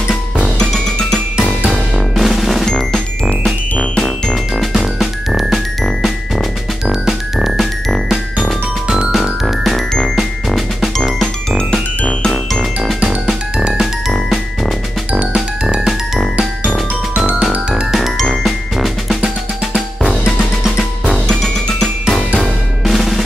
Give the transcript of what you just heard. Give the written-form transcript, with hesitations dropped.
(no speech)